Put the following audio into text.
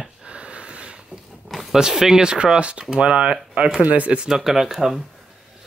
Let's fingers crossed when I open this, it's not gonna come.